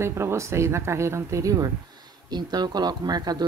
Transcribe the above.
Pra vocês na carreira anterior. Então, eu coloco o marcador.